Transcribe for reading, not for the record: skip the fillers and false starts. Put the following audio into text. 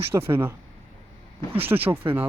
Kuş da fena. Bu kuş da çok fena.